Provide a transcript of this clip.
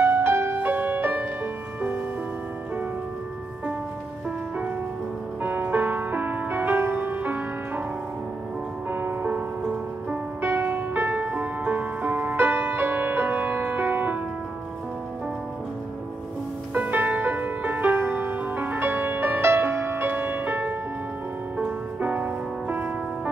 (no speech)